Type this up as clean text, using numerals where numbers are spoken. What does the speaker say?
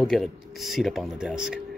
Get a seat up on the desk.